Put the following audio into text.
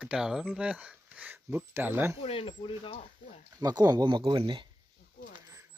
Talan, buk talan. Mako ma bo mako ni.